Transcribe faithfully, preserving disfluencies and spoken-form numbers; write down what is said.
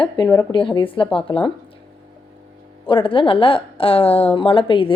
பின்வரக்கூடிய ஹதீஸில் பார்க்கலாம். ஒரு இடத்துல நல்லா மழை பெய்யுது.